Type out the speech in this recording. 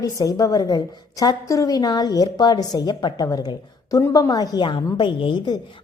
செய்பவர்கள் சத்துருவினால் ஏற்பாடு செய்யப்பட்டவர்கள். துன்பமாகிய அம்பை எய்து.